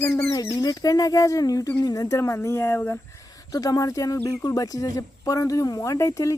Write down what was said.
તમને ડિલીટ કરી નાખ્યા છે ને યુટ્યુબની નજરમાં નહીં આવ્યા વગર, તો તમારું ચેનલ બિલકુલ બચી જશે. પરંતુ જો મોનેટાઈઝ થયેલી